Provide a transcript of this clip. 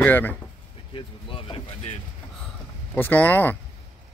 Look at me. The kids would love it if I did. What's going on?